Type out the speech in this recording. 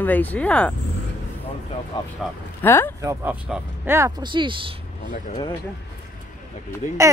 Wezen, ja. Gewoon het geld afschaffen. Hè? Geld afschaffen. Ja, precies. Gewoon lekker werken. Lekker je ding.